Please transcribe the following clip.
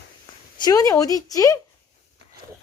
지원이 어디 있지?